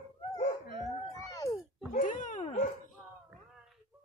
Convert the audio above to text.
Да.